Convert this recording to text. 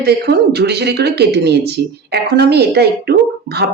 দেখুন ঝুড়ি ঝুড়ি করে কেটে নিয়েছি। এখন আমি এটা একটু ভাপ।